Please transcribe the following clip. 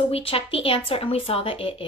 So we checked the answer and we saw that it